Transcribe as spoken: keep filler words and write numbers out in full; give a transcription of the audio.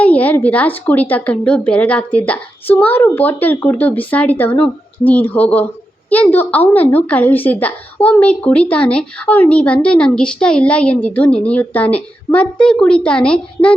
ಅಯ್ಯರ್ ವಿರಾಜ್ ಕುಡಿತ ಕಂಡು ಬೆರಗಾಗ್ತಿದ್ದ. ಸುಮಾರು ಬಾಟಲ್ ಕುಡಿದು ಬಿಸಾಡಿದವನು, ನೀನು ಹೋಗೋ ಎಂದು ಅವನನ್ನು ಕಳುಹಿಸಿದ್ದ. ಒಮ್ಮೆ ಕುಡಿತಾನೆ, ಅವಳು ನೀವಂದರೆ ನಂಗಿಷ್ಟ ಇಲ್ಲ ಎಂದಿದ್ದು ನೆನೆಯುತ್ತಾನೆ. ಮತ್ತೆ ಕುಡಿತಾನೆ. ನಾನು.